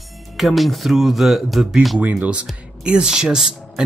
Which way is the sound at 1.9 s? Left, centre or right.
Centre.